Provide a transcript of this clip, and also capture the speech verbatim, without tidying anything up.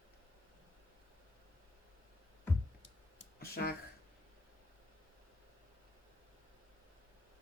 Szach.